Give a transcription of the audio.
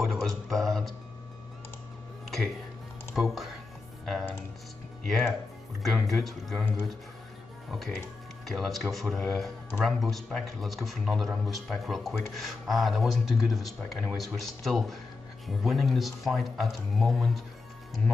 That was bad. Okay, poke, and yeah, we're going good, we're going good. Okay, let's go for the Rambo spec. Let's go for another Rambo spec real quick. Ah, that wasn't too good of a spec. Anyways, we're still winning this fight at the moment.